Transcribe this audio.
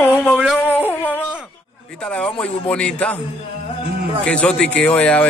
Mira, mamá. Vista la veo muy bonita. Qué exótico ya.